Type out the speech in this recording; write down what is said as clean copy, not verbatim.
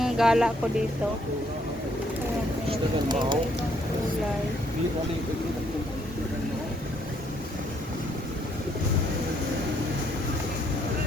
Gala ko dito. Ayan, ayan. Iba-ibang kulay.